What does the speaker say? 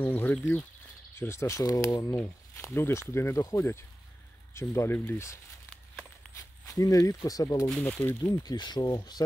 Грибів через те, що, ну, люди ж туди не доходять, чим далі в ліс. І нерідко себе ловлю на той думці, що все.